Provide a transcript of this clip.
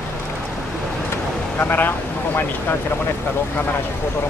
Camera, nu vă mai mișcați, rămâneți pe loc, camera și foto.